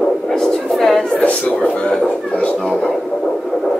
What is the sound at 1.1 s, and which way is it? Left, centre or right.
Speech, left.